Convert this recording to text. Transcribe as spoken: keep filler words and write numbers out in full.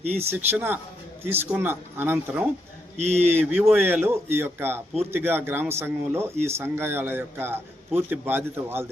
ఈ శిక్షణ తీసుకున్న అనంతరం ఈ వివోఏలు ఈ యొక్క పూర్తిగా గ్రామ సంఘంలో ఈ సంఘాల యొక్క పూర్తి బాధ్యత వాళ్ళదే.